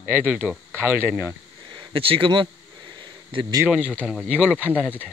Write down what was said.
애들도 가을 되면. 근데 지금은 이제 밀원이 좋다는 거죠. 이걸로 판단해도 돼.